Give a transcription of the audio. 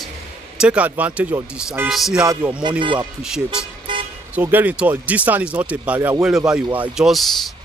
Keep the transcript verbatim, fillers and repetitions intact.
Take advantage of this and you see how your money will appreciate. So get in touch. Distance is not a barrier. Wherever you are, just.